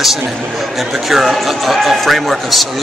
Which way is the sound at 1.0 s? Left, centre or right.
Centre.